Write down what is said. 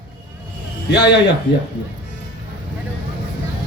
या या या या या.